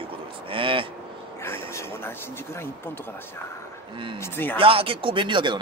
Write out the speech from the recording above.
いうことですね。いや、でも湘南新宿ライン1本とかだしな。うん。きついな。いやー、結構便利だけどね。